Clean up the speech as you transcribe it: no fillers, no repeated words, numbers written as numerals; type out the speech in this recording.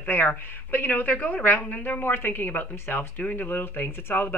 There. But, you know, they're going around and they're more thinking about themselves, doing the little things. It's all about